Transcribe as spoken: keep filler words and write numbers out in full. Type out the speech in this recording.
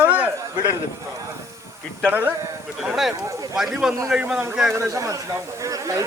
വിടരുത്, കിട്ടണത്. നമ്മുടെ വലി വന്നു കഴിയുമ്പോൾ നമുക്ക് ഏകദേശം മനസ്സിലാവും.